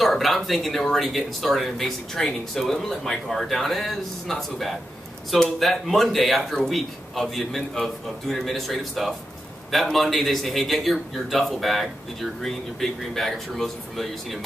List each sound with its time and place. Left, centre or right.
0.0 s speech: centre